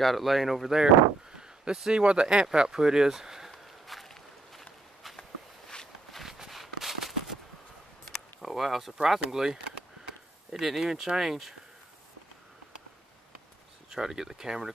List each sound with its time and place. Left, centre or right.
0.0 s speech: centre
0.7 s speech: centre
3.8 s walk: centre
6.2 s walk: centre
6.5 s a sound: centre
8.4 s speech: centre
13.8 s speech: centre